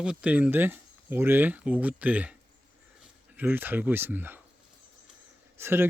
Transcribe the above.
4구대인데 올해 5구대를 달고 있습니다. 세력.